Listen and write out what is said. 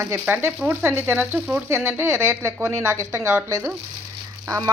అని చెప్పి. అంటే ఫ్రూట్స్ అన్నీ తినొచ్చు. ఫ్రూట్స్ ఏంటంటే రేట్లు ఎక్కువని నాకు ఇష్టం కావట్లేదు.